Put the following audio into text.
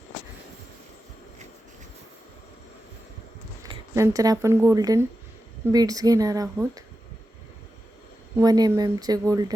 नंतर आपण golden beads घेणार आहोत, 1 mmचे गोल्डन.